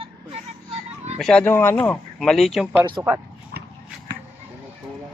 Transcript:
Masyadong ano, maliit yung parsukat.